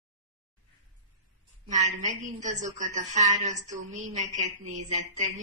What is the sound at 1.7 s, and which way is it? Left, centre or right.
A woman's voice, centre.